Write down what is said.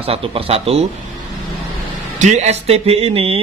Satu persatu. Di STB ini.